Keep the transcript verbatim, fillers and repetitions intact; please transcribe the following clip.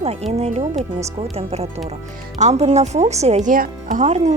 І не любить низьку температуру. Ампельна фуксія є гарним.